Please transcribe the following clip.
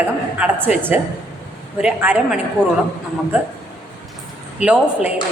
അടച്ചു വെച്ച് ഒരു അരമണിക്കൂറോളം നമുക്ക് ലോ ഫ്ലെയിമിൽ.